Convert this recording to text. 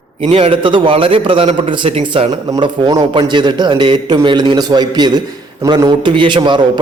ഇനി അടുത്തത് വളരെ പ്രധാനപ്പെട്ട ഒരു സെറ്റിങ്സ് ആണ്. നമ്മുടെ ഫോൺ ഓപ്പൺ ചെയ്തിട്ട് അതിന്റെ ഏറ്റവും മേളിൽ ഇങ്ങനെ സ്വൈപ്പ് ചെയ്ത് നമ്മുടെ notification bar open.